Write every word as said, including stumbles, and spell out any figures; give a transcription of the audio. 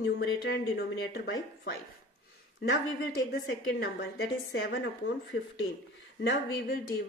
Numerator and denominator by five. Now we will take the second number, that is seven upon fifteen. Now we will divide.